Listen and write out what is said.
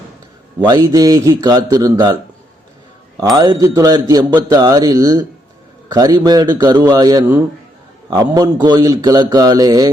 வைதேகி காத்திருந்தாள். 1986இல் கரிமேடு கருவாயன் அம்மன் கோயில் கிழக்காலே.